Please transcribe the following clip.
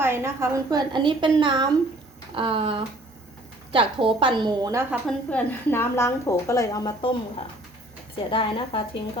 ไปนะคะเพื่อนๆ อันนี้เป็นน้ำ จากโถปั่นหมูนะคะเพื่อนๆ น้ำล้างโถก็เลยเอามาต้มค่ะ เสียดายนะคะ ทิ้งก็